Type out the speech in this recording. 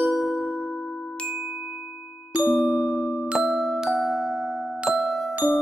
(no speech)